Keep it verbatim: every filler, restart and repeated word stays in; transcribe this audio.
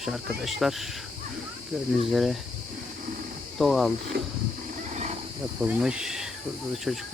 Arkadaşlar, gördüğünüz üzere doğal yapılmış. Burada da çocuklar.